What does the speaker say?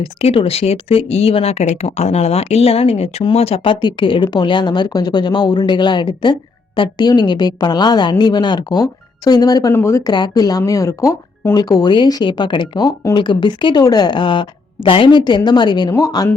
பிஸ்கெட்டோட shapes ஈவனாக கிடைக்கும். அதனால தான். இல்லைனா நீங்கள் சும்மா சப்பாத்திக்கு எடுப்போம் இல்லையா, அந்த மாதிரி கொஞ்சம் கொஞ்சமாக உருண்டைகளாக எடுத்து தட்டியும் நீங்கள் பேக் பண்ணலாம். அது அன்ஈவனாக இருக்கும். ஸோ இந்த மாதிரி பண்ணும்போது கிராக் இல்லாமையும் இருக்கும். உங்களுக்கு ஒரே ஷேப்பாக கிடைக்கும். உங்களுக்கு பிஸ்கெட்டோட டயமீட்டர் எந்த மாதிரி வேணுமோ அந்த